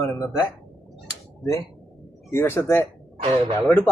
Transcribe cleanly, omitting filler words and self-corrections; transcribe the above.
ഇന്നത്തെ ഈ വർഷത്തെ വിളവെടുപ്പ്.